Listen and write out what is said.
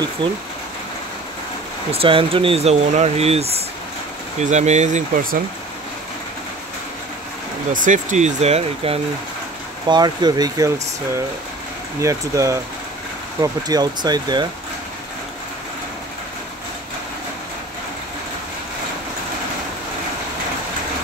Helpful. Mr. Anthony is the owner. He is an amazing person. The safety is there. You can park your vehicles near to the property outside there.